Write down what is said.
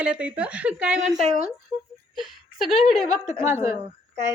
आल्या इथं. काय म्हणताय मग? सगळे व्हिडिओ बघतात माझं. काय?